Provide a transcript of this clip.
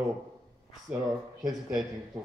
There are hesitating to